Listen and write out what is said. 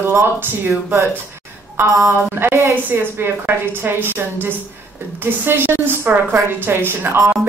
A lot to you, but AACSB accreditation, decisions for accreditation are